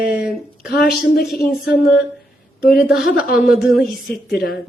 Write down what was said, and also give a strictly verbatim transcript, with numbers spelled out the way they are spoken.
Karşındaki insanı böyle daha da anladığını hissettiren.